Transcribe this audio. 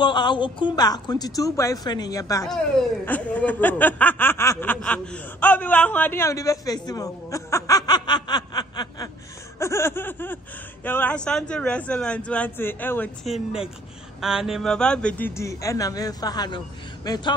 Okun baako nti two boyfriend nyɛ bad. Obi wa ahoɔden a mede bɛfɛsi mo. Yɛwɔ Ashanti Restaurant wate ɛwɔ Tin Neck. Ah, ne mmaba bɛdidi ɛna mefa ha no. Metɔ.